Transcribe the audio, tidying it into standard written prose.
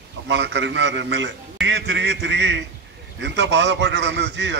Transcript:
మన కరీంనగర్ ఎమ్మెల్యే తిరిగి తిరిగి తిరిగి ఎంత బాధపడ్డాడు అన్నది.